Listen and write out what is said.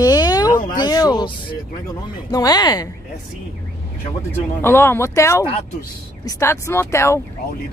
Meu Não, lá Deus. Show, como é que é o nome? Não é? É sim. Já vou te dizer o nome. Olha lá, motel. Status. Status Motel. Ó, o líder.